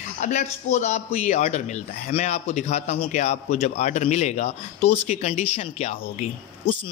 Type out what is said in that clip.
अब let's suppose आपको ये आर्डर मिलता है, मैं आपको दिखाता हूँ कि आपको जब आर्डर मिलेगा तो उसकी कंडीशन क्या होगी। उसमें।